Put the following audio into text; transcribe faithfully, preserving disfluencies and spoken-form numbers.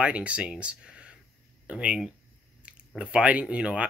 Fighting scenes. I mean, the fighting, you know, I,